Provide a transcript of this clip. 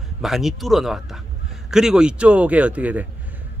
많이 뚫어 놓았다. 그리고 이쪽에 어떻게 돼?